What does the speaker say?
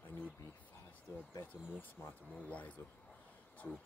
And you would be faster, better, more smarter, more wiser to